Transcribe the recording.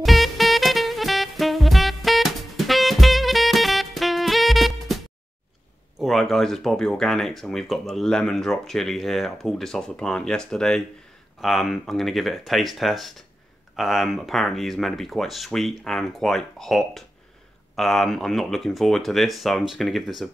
Alright guys, it's Bobby Organics and we've got the lemon drop chilli here. I pulled this off the plant yesterday. I'm going to give it a taste test. Apparently it's meant to be quite sweet and quite hot. I'm not looking forward to this, so I'm just going to give this a